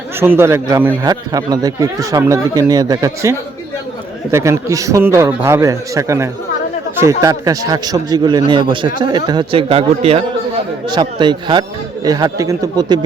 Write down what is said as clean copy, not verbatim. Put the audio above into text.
সুন্দর এক গ্রামীণ হাট, আপনাদেরকে একটু সামনের দিকে নিয়ে দেখাচ্ছি। দেখেন কি সুন্দরভাবে সেখানে সেই টাটকা শাকসবজিগুলি নিয়ে বসেছে। এটা হচ্ছে ঘাগুটিয়া সাপ্তাহিক হাট। এই হাটটি কিন্তু প্রতি